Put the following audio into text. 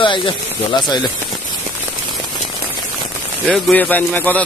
आइज झोला छ अहिले। यो गुयो पानीमा कता।